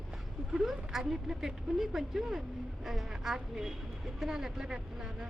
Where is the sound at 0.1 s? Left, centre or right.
Centre.